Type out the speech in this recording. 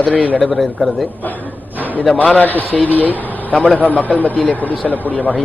மதுரையில் நடைபெற இருக்கிறது. இந்த மாநாட்டு செய்தியை தமிழக மக்கள் மத்தியிலே கொண்டு செல்லக்கூடிய வகையில்.